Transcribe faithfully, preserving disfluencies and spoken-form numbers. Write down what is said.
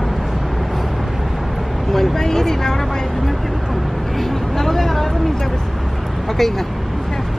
Bueno. Va a ir y Laura va a ir. Yo me quedo con... No voy a agarrar mis llaves. Ok, hija.